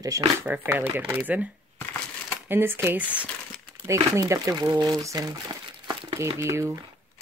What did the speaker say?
Editions for a fairly good reason. In this case, they cleaned up the rules and gave you